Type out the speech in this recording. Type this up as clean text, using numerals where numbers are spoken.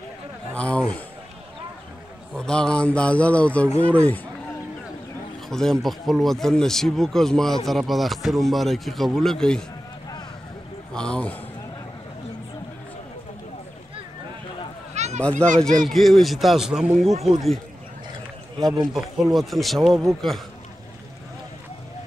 او دغه اندازه ده، ورته ګورئ. خدای هم په خپل وطن نصیب وکړه. زما د طرفه د اختر مبارکي قبوله کړئ. او بس دغه جلکې وې چې تاسو ته مونږ وښودې. رب هم په خپل وطن ثواب وکړه.